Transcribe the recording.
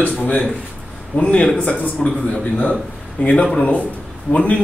வச்சுக்கோமே, 1 எனக்கு சக்ஸஸ் கொடுக்குது அப்படின்னா நீங்கள் என்ன பண்ணணும், 1.